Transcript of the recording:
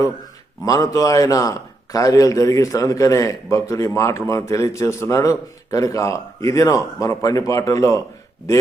మనతో ఆయన కార్యాలు జరిగిస్తాడు. అందుకనే భక్తుడి మాటలు మనం తెలియచేస్తున్నాడు. కనుక ఈ దినం మన పని పాటల్లో.